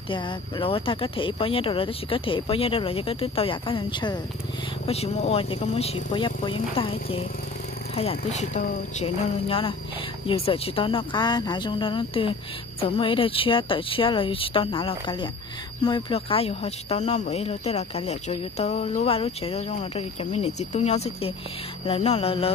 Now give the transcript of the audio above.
Thì lỡ ta có thể bao nhiêu đâu rồi, chỉ có thể bao nhiêu đâu rồi, có thứ tàu giả có nhân chờ có chỉ mua chỉ có muốn chỉ bao nhiêu bao nhiêu ta chị hay là tôi chỉ tao chuyện nó luôn nhỏ nè, dù sợ chỉ tao nó cá nã trong đó nó từ giờ mới đây chia tự chia rồi chỉ tao nã là cả liền mỗi bữa cá dù họ chỉ tao nó mỗi lúc tới là cả liền rồi dù tao lúa ba lúa chế rồi là rồi cho mình chỉ tu nhau sẽ chị là nó là.